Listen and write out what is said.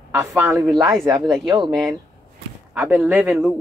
I finally realized it. I be like, yo, man, I've been living.